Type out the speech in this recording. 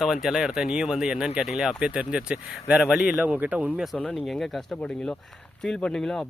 வந்தியெல்லாம் இடத்த நீயும் வந்து என்னன்னு கேட்டீங்களே அப்பயே தெரிஞ்சிருச்சு. வேறு வழி இல்லை, உங்ககிட்ட உண்மையை சொன்னால் நீங்கள் எங்கே கஷ்டப்படுவீங்களோ ஃபீல் பண்ணுவீங்களோ.